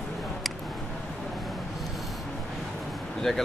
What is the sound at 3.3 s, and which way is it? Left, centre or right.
Speech, centre.